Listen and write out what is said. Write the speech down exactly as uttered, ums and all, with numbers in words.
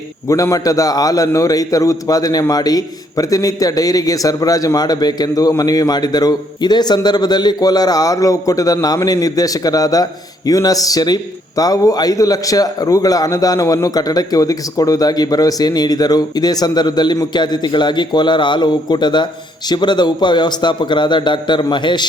ಗುಣಮಟ್ಟದ ಹಾಲನ್ನು ರೈತರು ಉತ್ಪಾದನೆ ಮಾಡಿ ಪ್ರತಿನಿತ್ಯ ಡೈರಿಗೆ ಸರಬರಾಜು ಮಾಡಬೇಕೆಂದು ಮನವಿ ಮಾಡಿದರು. ಇದೇ ಸಂದರ್ಭದಲ್ಲಿ ಕೋಲಾರ ಹಾಲು ಒಕ್ಕೂಟದ ನಾಮಿನಿ ನಿರ್ದೇಶಕರಾದ ಯೂನಸ್ ಶರೀಫ್ ತಾವು ಐದು ಲಕ್ಷ ರೂಗಳ ಅನುದಾನವನ್ನು ಕಟ್ಟಡಕ್ಕೆ ಒದಗಿಸಿಕೊಡುವುದಾಗಿ ಭರವಸೆ ನೀಡಿದರು. ಇದೇ ಸಂದರ್ಭದಲ್ಲಿ ಮುಖ್ಯ ಅತಿಥಿಗಳಾಗಿ ಕೋಲಾರ ಹಾಲು ಒಕ್ಕೂಟದ ಶಿಬಿರದ ಉಪ ವ್ಯವಸ್ಥಾಪಕರಾದ ಡಾಕ್ಟರ್ ಮಹೇಶ್.